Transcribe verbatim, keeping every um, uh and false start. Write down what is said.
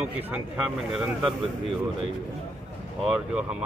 की संख्या में निरंतर वृद्धि हो रही है और जो हमारे।